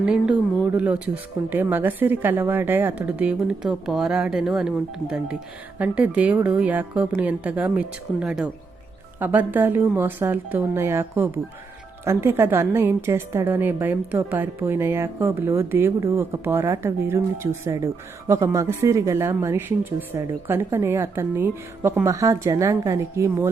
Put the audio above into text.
12:3లో చూసుకుంటే మగసిరి కలవాడై అతడు దేవునితో పోరాడెను అని ఉంటుందండి. అంటే దేవుడు యాకోబును ఎంతగా మెచ్చుకున్నాడో. అబద్ధాలు మోసాలతో ఉన్న యాకోబు, అంతేకాదు అన్న ఏం చేస్తాడో అనే భయంతో పారిపోయిన యాకోబులో దేవుడు ఒక పోరాట వీరుణ్ణి చూశాడు, ఒక మగసిరి గల మనిషిని చూశాడు. కనుకనే అతన్ని ఒక మహా జనాంగానికి మూల